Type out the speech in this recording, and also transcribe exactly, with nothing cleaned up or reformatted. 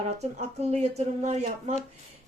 Atın. Akıllı yatırımlar yapmak.